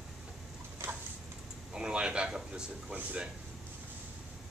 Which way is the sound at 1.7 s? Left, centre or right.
Centre.